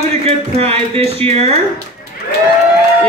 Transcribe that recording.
Having a good Pride this year?